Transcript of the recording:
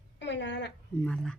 మా నాన్న. మళ్ళా.